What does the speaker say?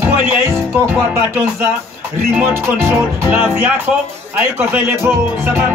Kweli haiko kwa buttons za remote control. Love yako haiko available sababu.